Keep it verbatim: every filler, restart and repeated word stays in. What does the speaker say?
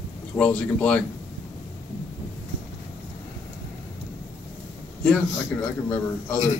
As well as he can play. Yeah, I can I can remember other.